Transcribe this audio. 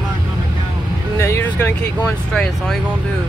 No, you're just going to keep going straight. That's all you're going to do.